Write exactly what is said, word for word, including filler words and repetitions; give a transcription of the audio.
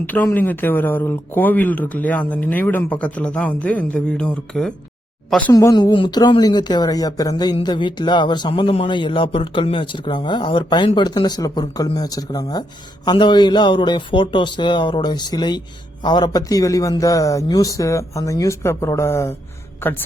முத்துராமலிங்க தேவர் அவர்கள் கோவில் இருக்கு இல்லையா, அந்த நினைவிடம் பக்கத்தில் தான் வந்து இந்த வீடும் இருக்கு. பசும்பொன் உ முத்துராமலிங்க தேவர் ஐயா பிறந்த இந்த வீட்டில் அவர் சம்பந்தமான எல்லா பொருட்களுமே வச்சிருக்கிறாங்க. அவர் பயன்படுத்தின சில பொருட்களுமே வச்சிருக்கிறாங்க. அந்த வகையில் அவருடைய ஃபோட்டோஸு, அவருடைய சிலை, அவரை பற்றி வெளிவந்த நியூஸு, அந்த நியூஸ் பேப்பரோட கட்ஸ்.